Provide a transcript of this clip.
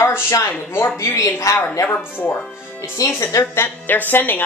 Stars shine with more beauty and power than ever before. It seems that they're sending.